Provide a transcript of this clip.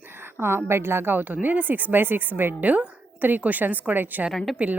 Bed లాగా అవుతుంది. ఇది 6x6 bed. 3 cushions కూడా ఇచ్చారు, అంటే పిల్లో.